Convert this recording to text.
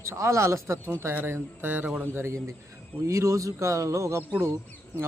చాలా అలసత్వం తయారవ్వడం జరిగింది. ఈ రోజు కాలంలో ఒకప్పుడు.